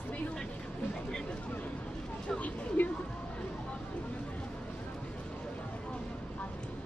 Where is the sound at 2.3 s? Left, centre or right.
Left.